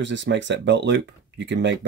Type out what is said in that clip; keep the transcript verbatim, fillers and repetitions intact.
This makes that belt loop. You can make